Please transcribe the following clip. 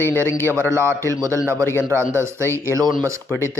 நெருங்கிய வரலாற்றில் முதல் நபர் என்ற அந்தஸ்தை எலோன் மஸ்க் பிடித்து.